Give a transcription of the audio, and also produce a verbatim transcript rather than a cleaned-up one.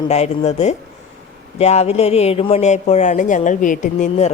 ഉണ്ടായിരുന്നത്. രാവിലെ ഒരു ഏഴ് മണിയായപ്പോഴാണ് ഞങ്ങൾ വീട്ടിൽ നിന്ന്.